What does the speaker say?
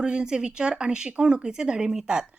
गुरुजींचे विचार आणि शिकवणुकीचे धडे मिळतात.